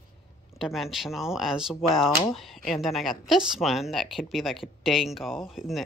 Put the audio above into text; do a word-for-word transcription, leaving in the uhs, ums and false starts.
dimensional as well. And then I got this one that could be like a dangle, and